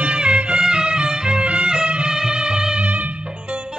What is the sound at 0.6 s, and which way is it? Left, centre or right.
Music, right.